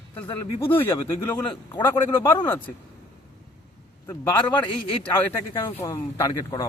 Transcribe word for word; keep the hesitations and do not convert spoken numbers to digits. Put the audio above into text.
তাহলে তাহলে বিপদ হয়ে যাবে তো। এগুলো কড়া করে এগুলো বারণ আছে। তো বারবার এই এই এটাকে কেন টার্গেট করা?